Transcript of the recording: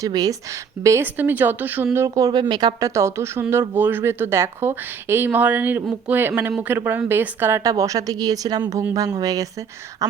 Base base তুমি যত সুন্দর করবে মেকআপটা তত সুন্দর বসবে। তো দেখো এই মহারানীর মুখে মানে মুখের উপর আমি বেস কালারটা বসাতে গিয়েছিলাম, ভুং ভাং হয়ে গেছে।